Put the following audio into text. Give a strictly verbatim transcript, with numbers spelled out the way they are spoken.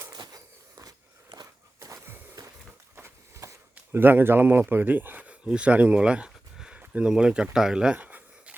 இதுதாங்க ஜலமூலை பகுதி, ஈசானி மூலை. இந்த மூலை கட் ஆகலை.